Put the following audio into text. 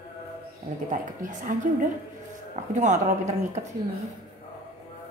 Lalu kita ikat biasa aja udah. Aku juga gak terlalu pintar ngikat sih sebenarnya.